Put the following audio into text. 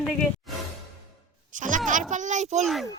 থেকে। শালা কার পাল্লাই পড়লু?